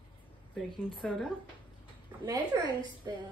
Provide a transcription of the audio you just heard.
Baking soda. Measuring spoon.